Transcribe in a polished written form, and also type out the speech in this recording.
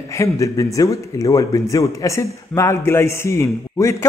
حمض البنزويك اللي هو ال benzoic acid مع الجلايسين. ويتكون.